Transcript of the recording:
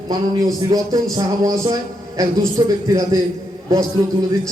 মাননীয় শ্রী রতন সাহা মহাশয় এক দুস্থ ব্যক্তির হাতে বস্ত্র তুলে দিচ্ছে।